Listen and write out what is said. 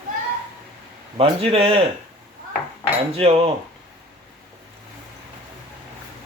만지래. 만지어.